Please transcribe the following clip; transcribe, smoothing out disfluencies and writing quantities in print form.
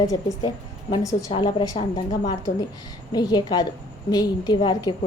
జపిస్తే మనసు చాలా ప్రశాంతంగా మారుతుంది. మీకే కాదు, మీ ఇంటి వారికి కూడా.